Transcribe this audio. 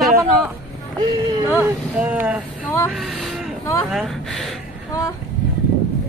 Apa, No? No? Noah? Noah? Noah?